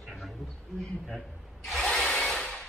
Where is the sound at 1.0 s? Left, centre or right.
Centre.